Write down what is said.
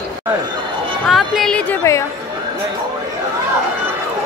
आप ले लीजिए भैया।